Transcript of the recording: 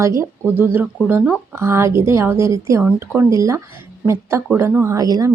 ಹಾಗೆ ಉದುದ್ರ ಕೂಡ ಆಗಿದೆ, ಯಾವುದೇ ರೀತಿ ಅಂಟ್ಕೊಂಡಿಲ್ಲ, ಮೆತ್ತ ಕೂಡ ಆಗಿಲ್ಲ.